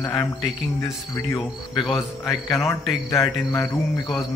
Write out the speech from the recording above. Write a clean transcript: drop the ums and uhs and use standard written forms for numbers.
I'm taking this video because I cannot take that in my room because